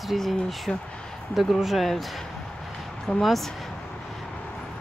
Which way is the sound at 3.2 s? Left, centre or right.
Centre.